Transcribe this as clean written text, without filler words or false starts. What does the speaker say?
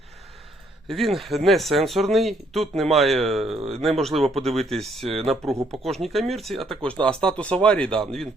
Він не сенсорний, тут немає, неможливо подивитись напругу по кожній комірці, а також статус аварії, да, він.